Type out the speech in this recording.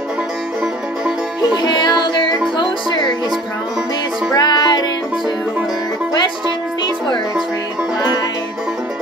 He held her closer, his promised bride, and to her questions these words replied.